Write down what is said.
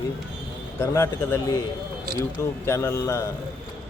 ಕರ್ನಾಟಕದಲ್ಲಿ ಯೂಟ್ಯೂಬ್ ಚಾನಲ್ನ.